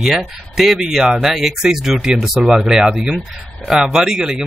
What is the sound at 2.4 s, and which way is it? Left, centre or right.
Speech, centre.